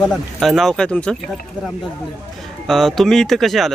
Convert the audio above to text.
नाव काय तुमचं? दत्त रामदास बुळे. तुम्ही इथं कसे आलात?